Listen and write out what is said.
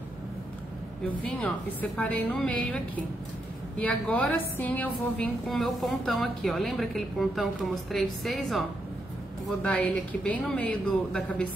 Eu vim, ó, e separei no meio aqui. E agora sim eu vou vir com o meu pontão aqui, ó. Lembra aquele pontão que eu mostrei pra vocês, ó? Vou dar ele aqui bem no meio da cabecinha.